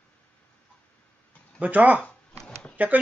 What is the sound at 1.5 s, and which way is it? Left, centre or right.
Speech, right.